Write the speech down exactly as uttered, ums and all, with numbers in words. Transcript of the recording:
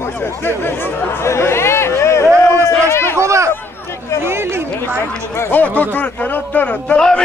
О, доктор, тара, тара, тара.